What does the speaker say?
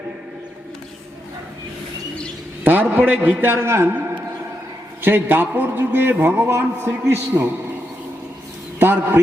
তারপরে গীতার গান, সেই দ্বাপর যুগে ভগবান শ্রীকৃষ্ণ তার।